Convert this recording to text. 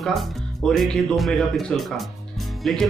का और एक है 2 मेगापिक्सल का। लेकिन